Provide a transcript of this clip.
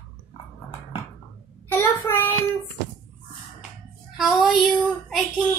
Hello friends, how are you? I think